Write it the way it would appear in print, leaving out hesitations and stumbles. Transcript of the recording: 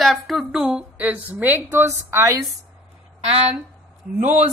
Have to do is make those eyes and nose.